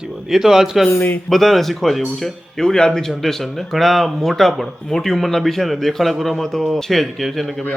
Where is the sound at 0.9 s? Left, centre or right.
Left.